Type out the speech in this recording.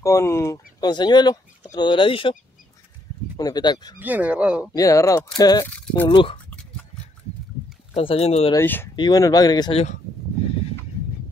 Con señuelo, otro doradillo. Un espectáculo. Bien agarrado. Bien agarrado. Un lujo. Están saliendo doradillos. Y bueno, el bagre que salió.